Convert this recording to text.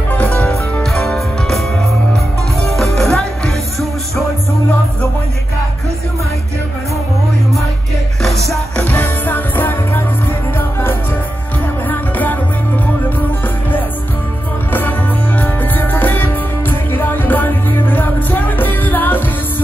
Life is too short to love the one you got, 'cause you might get run over or you might get shot. Never stop beside I just get it off my chest. Never had a battle with the bulletproof vest. It's it for me, take it all your money, give it up and charity. Life is